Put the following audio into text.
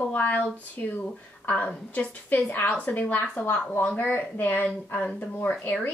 A while to just fizz out, so they last a lot longer than the more airy.